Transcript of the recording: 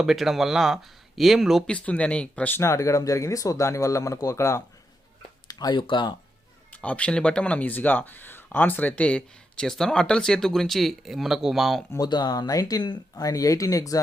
పెట్టడం వలన ఏం లోపిస్తుంది అని ప్రశ్న అడగడం జరిగింది. సో దానివల్ల మనకు అక్కడ ఆ యొక్క ఆప్షన్ని బట్టి మనం ఈజీగా ఆన్సర్ అయితే చేస్తాను. అటల్ సేతు గురించి మనకు మా 19 అండ్ 18.